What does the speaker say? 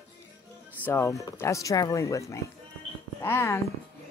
So that's traveling with me. And